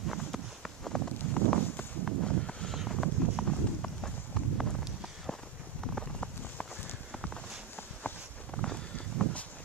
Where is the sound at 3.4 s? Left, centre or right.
Centre.